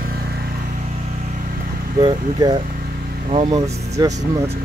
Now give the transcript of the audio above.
But we got almost just as much